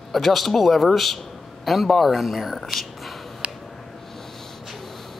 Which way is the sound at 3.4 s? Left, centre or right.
Right.